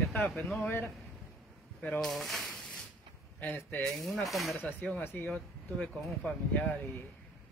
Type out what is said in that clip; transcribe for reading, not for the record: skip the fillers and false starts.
Getafe, no era, pero en una conversación así yo tuve con un familiar y